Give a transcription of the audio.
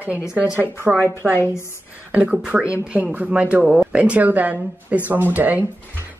Clean. It's going to take pride place and look all pretty and pink with my door. But until then, this one will do.